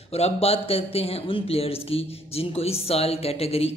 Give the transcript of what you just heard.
और अब बात करते हैं उन प्लेयर्स की जिनको इस साल कैटेगरी।